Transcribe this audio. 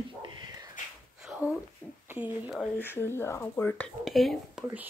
So these are the shoes that I wear today.